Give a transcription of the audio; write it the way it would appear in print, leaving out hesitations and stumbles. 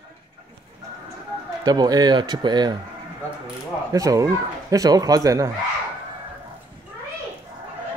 Double A, triple A. Nyob saum closet na.